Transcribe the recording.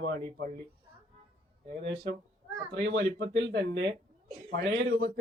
ഈ പള്ളി. ഏകദേശം അത്രയും വലിപ്പത്തിൽ തന്നെ പഴയ രൂപത്തിൽ.